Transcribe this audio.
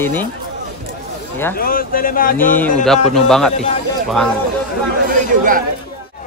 Ini ya. Ini udah penuh banget nih, subhanallah.